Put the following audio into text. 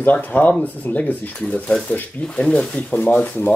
Gesagt haben, es ist ein Legacy-Spiel, das heißt, das Spiel ändert sich von Mal zu Mal.